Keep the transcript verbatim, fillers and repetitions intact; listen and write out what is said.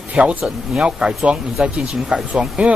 调整，你要改装，你再进行改装，因为。